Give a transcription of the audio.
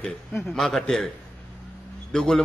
Maa ko teewe. Déggoo.